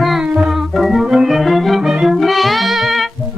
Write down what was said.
रहना। मैं।